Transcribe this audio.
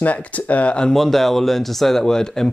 And one day I will learn to say that word,